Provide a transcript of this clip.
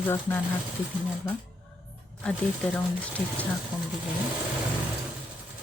ಇವಾಗ ನಾನು ಹಾಕ್ತಿದ್ದೀನಲ್ವ, ಅದೇ ಥರ ಒಂದು ಸ್ಟಿಚ್ ಹಾಕ್ಕೊಂಡಿದ್ದೀನಿ.